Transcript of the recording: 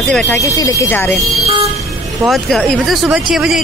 से बैठा के फिर लेके जा रहे हैं। बहुत मतलब सुबह 6 बजे।